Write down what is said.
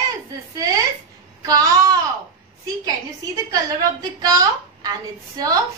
Yes, this is cow. See, can you see the color of the cow? And it's a